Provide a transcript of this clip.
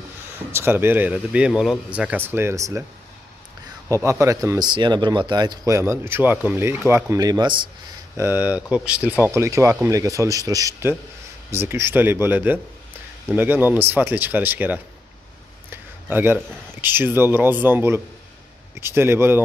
Chiqarib beraveradi, bemalol zakaz qilaverasizlar. Xo'p, apparatimiz yana bir marta aytib qo'yaman, 3 vakuumli, 2 vakuumli emas. Ko'p kishi telefon qilib 2 vakuumliga solishtirishibdi. Bizniki 3 talik bo'ladi. Nimaga? Nonni sifatli chiqarish kerak. Agar $200 ozon bo'lib ikkitalik bo'ladigan.